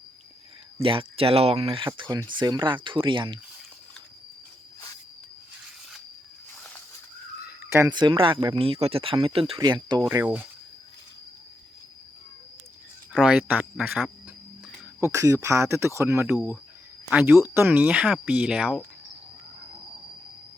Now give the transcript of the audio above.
อยากจะลองนะครับทุกคนเสริมรากทุเรียน การเสริมรากแบบนี้ก็จะทำให้ต้นทุเรียนโตเร็ว รอยตัดนะครับ ก็คือพาทุกคนมาดู อายุต้นนี้ 5 ปีแล้ว